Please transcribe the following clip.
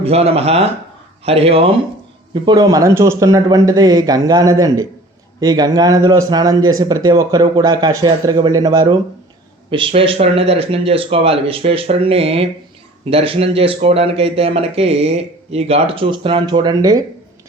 భ్యో నమః. హరి ఓం. ఇప్పుడు మనం చూస్తున్నటువంటిది గంగానది అండి. ఈ గంగానదిలో స్నానం చేసి ప్రతి ఒక్కరూ కూడా కాశీయాత్రకు వెళ్ళిన వారు విశ్వేశ్వరుని దర్శనం చేసుకోవాలి. విశ్వేశ్వరుణ్ణి దర్శనం చేసుకోవడానికైతే మనకి ఈ ఘాటు చూస్తున్నాను చూడండి.